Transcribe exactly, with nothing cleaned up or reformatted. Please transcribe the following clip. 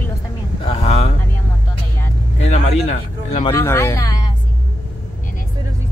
También. Ajá. Había un montón de yates. En la marina, en la marina de... Ajá, en la, sí. En ese.